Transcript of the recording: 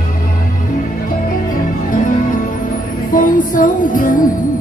放手讓。